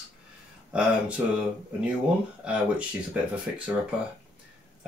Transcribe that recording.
to a new one, which is a bit of a fixer-upper.